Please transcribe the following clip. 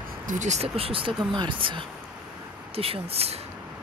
26 marca 1000.